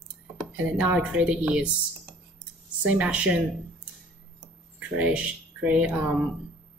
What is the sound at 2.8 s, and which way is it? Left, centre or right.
Speech, right.